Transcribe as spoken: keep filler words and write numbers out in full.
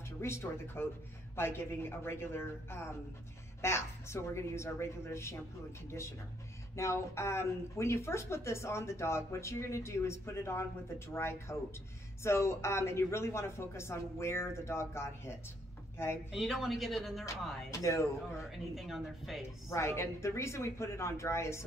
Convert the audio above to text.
To restore the coat by giving a regular um, bath. So we're gonna use our regular shampoo and conditioner. Now, um, when you first put this on the dog, what you're gonna do is put it on with a dry coat. So, um, and you really wanna focus on where the dog got hit, okay? And you don't wanna get it in their eyes. No. Or anything on their face. so. Right, and the reason we put it on dry is so